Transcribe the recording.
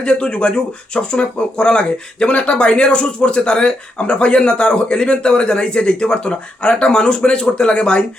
যেহেতু যোগাযোগ সবসময় করা লাগে, যেমন একটা বাইনের ওষুধ পড়ছে, তারে আমরা পাইয়ার না, তার 11th আওয়ারে জানাইছে, যাইতে পারতো না। আর একটা মানুষ ম্যানেজ করতে লাগে বাইন।